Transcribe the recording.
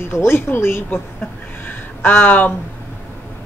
Libra.